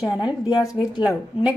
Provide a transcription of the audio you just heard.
Channel Diya's with love. இன்னைக்கு